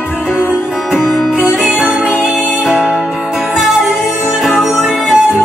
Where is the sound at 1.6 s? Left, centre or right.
Right.